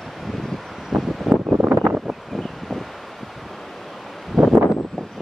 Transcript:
(no speech)